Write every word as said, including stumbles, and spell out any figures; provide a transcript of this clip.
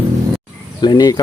และนี่ก็